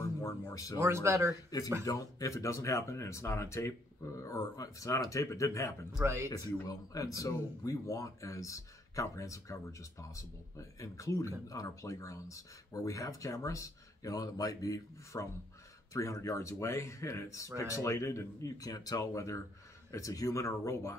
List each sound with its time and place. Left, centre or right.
0.0 s a sound: left
0.7 s speech: right
1.5 s speech: left
6.3 s speech: left